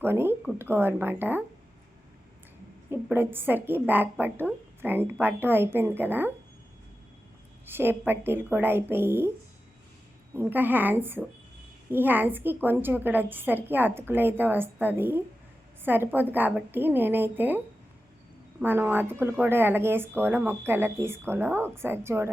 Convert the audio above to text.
కొని కుట్టుకోవాలన్నమాట. ఇప్పుడు వచ్చేసరికి బ్యాక్ పట్టు ఫ్రంట్ పట్టు అయిపోయింది కదా, షేప్ పట్టీలు కూడా అయిపోయి. ఇంకా హ్యాండ్స్, ఈ హ్యాండ్స్కి కొంచెం ఇక్కడ వచ్చేసరికి అతుకులు అయితే వస్తుంది, సరిపోదు కాబట్టి నేనైతే మనం అతుకులు కూడా ఎలాగేసుకోవాలో మొక్క ఎలా తీసుకోవాలో ఒకసారి చూడండి.